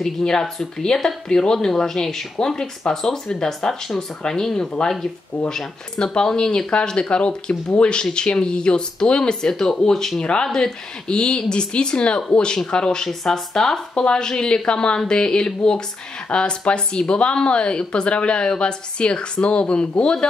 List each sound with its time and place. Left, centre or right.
0.0 s speech: centre
3.4 s speech: centre; by 20.2 s left